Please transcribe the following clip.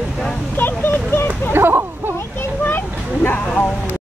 No. No.